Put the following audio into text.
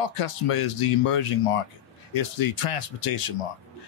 Our customer is the emerging market. It's the transportation market.